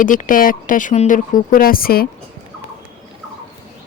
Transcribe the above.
এদিকটায় একটা সুন্দর পুকুর আছে।